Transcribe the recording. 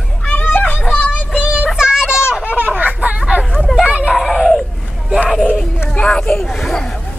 I want to go and see Daddy! Daddy! Daddy! Daddy!